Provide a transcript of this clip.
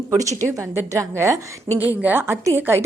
பிடிச்சிட்டு வந்துடுறாங்க. நீங்க எங்க அத்தையை கைது